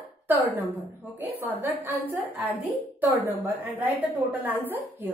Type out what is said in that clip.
third number. Okay, for that answer add the third number and write the total answer here.